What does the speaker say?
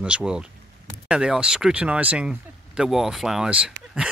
In this world. They are scrutinizing the wildflowers.